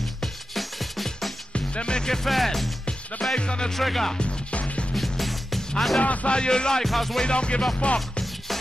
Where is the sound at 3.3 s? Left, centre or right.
Left.